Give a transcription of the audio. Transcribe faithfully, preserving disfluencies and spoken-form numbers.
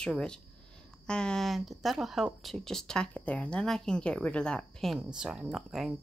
Through it, and that'll help to just tack it there, and then I can get rid of that pin, so I'm not going